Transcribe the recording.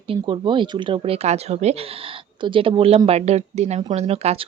করব, এই চুলটার উপরে কাজ হবে। তো যেটা বললাম, বার্থডের দিন আমি কোনোদিনও কাজ।